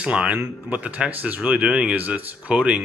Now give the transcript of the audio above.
Line, what the text is really doing is it's quoting